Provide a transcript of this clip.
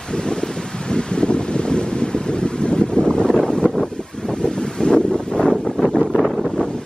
(no speech)